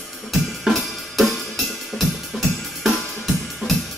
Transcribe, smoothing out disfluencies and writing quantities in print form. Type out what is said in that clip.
(no speech)